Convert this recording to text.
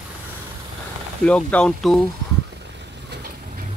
Lockdown 2.